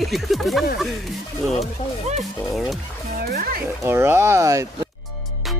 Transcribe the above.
Oh. Alright. Alright. Alright.